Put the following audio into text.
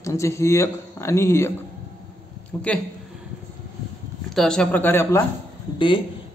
म्हणजे ही एक आणि ही एक. ओके, तर अशा प्रकारे आपला डे.